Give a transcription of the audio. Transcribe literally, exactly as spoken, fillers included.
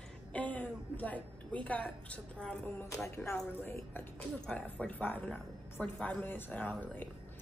And like we got to prom almost like an hour late. Like it was probably at forty-five an hour, forty-five minutes an hour late.